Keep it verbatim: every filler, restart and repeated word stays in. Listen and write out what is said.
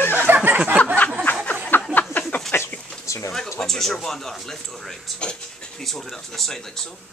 Michael, which is your wand arm, left or right? Please hold it up to the side like so.